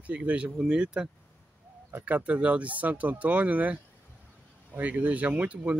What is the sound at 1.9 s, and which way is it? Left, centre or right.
Speech, right.